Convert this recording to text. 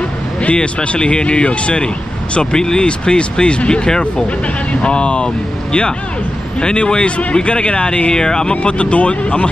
Here, especially here in New York City. So please, please, please be careful. Yeah. Anyways, we gotta get out of here. I'm gonna put the door.